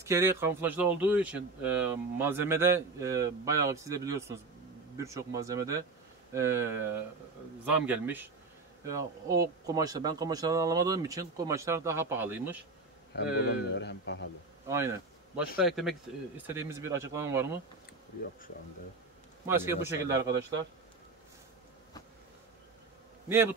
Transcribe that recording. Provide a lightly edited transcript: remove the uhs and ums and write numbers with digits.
Askeri kamuflajda olduğu için malzemede bayağı siz de biliyorsunuz birçok malzemede zam gelmiş. O kumaşlar, ben kumaşlardan alamadığım için kumaşlar daha pahalıymış. Hem bulunmuyor hem pahalı. Aynen. Başka eklemek istediğimiz bir açıklama var mı? Yok şu anda. Maske bu şekilde arkadaşlar. Niye bu